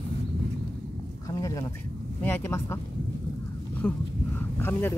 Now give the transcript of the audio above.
雷が鳴ってきた。目開いてますか？雷。